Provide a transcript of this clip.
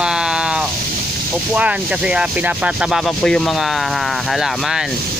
Upuan kasi pinapataba pa po yung mga halaman.